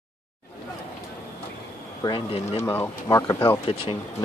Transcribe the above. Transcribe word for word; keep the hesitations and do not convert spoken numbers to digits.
Brandon Nimmo, Mark Appel pitching.